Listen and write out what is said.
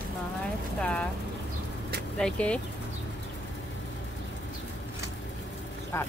មកហើយផ្កាស្អីគេស្អាត។